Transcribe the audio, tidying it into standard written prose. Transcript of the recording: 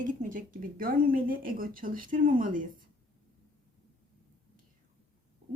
Gitmeyecek gibi görmemeli, ego çalıştırmamalıyız.